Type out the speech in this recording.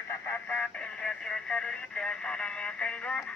Delta Papa, India Kilo Charlie, Delta Romeo Tango.